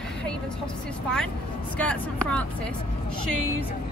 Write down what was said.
Havens Hospice is fine. Skirt St Francis, shoes.